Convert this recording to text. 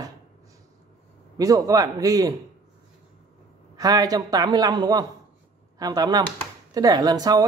Ví dụ các bạn ghi 285 đúng không? 285. Thế để lần sau.